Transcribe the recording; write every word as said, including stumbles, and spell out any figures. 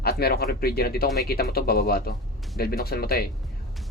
At meron kang refrigerant dito. Kung makikita mo to, bababa to. Dahil binuksan mo to eh.